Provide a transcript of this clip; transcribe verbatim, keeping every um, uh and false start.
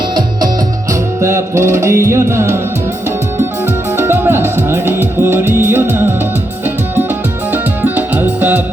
আলতা পরিও না, তোমরা শাড়ি পরিও না, আলতা।